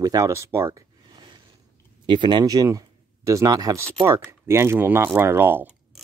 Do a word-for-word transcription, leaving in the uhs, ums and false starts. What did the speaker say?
Without a spark. If an engine does not have spark, the engine will not run at all.